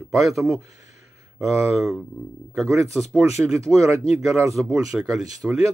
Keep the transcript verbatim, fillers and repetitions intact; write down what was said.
Поэтому, как говорится, с Польшей и Литвой роднит гораздо большее количество лет.